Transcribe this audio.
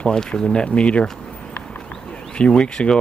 Applied for the net meter a few weeks ago.